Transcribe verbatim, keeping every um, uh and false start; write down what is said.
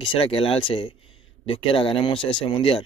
Quisiera que el alce, Dios quiera, ganemos ese mundial.